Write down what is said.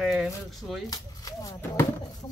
Nước suối. Mà tối lại không.